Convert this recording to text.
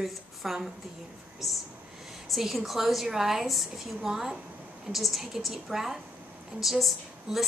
From the universe. So you can close your eyes if you want and just take a deep breath and just listen.